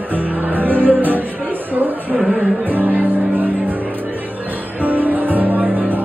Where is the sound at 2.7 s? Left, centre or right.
Right.